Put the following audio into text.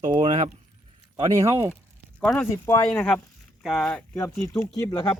โตนะครับ ตอนนี้เฮาก่อนเฮาสิปล่อยนะครับก็เกือบสิทุกคลิปแล้วครับ